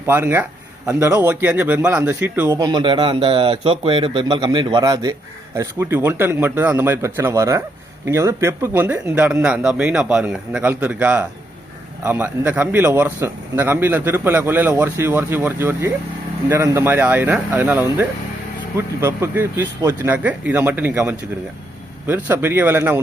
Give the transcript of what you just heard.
பாருங்கள், அந்த இடம் ஓகே இருந்துச்சு. பெரும்பாலும் அந்த சீட்டு ஓப்பன் பண்ணுற இடம், அந்த சோக் ஒயரு பெரும்பாலும் கம்ப்ளைண்ட் வராது. அது ஸ்கூட்டி 110க்கு மட்டும்தான் அந்த மாதிரி பிரச்சனை வரும். நீங்கள் வந்து பெப்புக்கு வந்து இந்த இடம் தான், இந்த மெயினாக பாருங்கள், இந்த கழுத்து இருக்கா? ஆமாம், இந்த கம்பியில் உரசும். இந்த கம்பியில் திருப்பல கொள்ளையில் உரசி உரசி உரசி உரசி இந்த இடம் இந்த மாதிரி ஆயிரும். அதனால் வந்து ஸ்கூட்டி பெப்புக்கு பீஸ் போச்சுனாக்கு இதை மட்டும் நீங்கள் கவனிச்சுக்கிறீங்க. பெருசாக பெரிய வேலைன்னா.